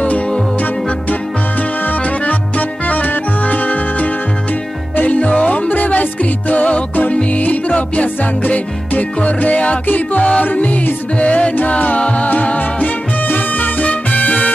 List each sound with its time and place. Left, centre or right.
1.9 s music: left